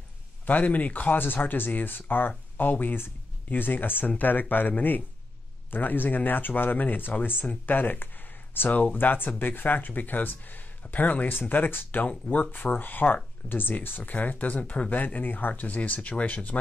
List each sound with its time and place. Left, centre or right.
0.5 s speech: left